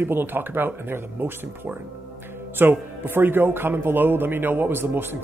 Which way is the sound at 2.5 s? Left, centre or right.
Right.